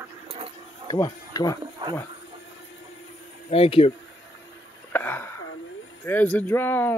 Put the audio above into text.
Come on, come on, come on. Thank you. There's a drone.